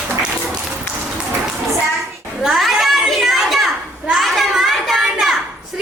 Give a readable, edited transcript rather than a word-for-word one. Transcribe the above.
Rajadhiraja Rajamarthanda.